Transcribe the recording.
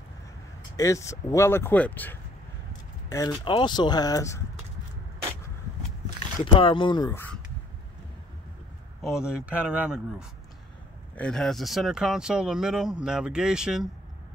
It's well equipped, and it also has the power moonroof, or the panoramic roof. It has the center console in the middle, navigation.